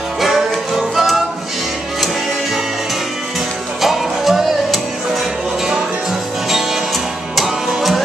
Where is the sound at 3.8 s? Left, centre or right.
Centre.